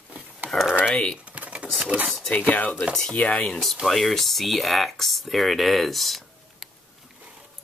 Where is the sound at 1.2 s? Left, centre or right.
Right.